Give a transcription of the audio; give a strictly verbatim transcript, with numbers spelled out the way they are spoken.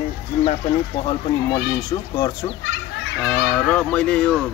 जिम्मा पनि पहल पनि म लिन्छु, गर्छु। र मैले यो।